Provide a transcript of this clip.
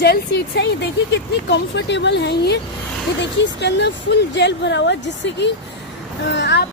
Jail seats हैं, ये देखिए कितनी कंफर्टेबल हैं ये। देखिए इसके अंदर फुल जेल भरा हुआ है, जिससे कि आप।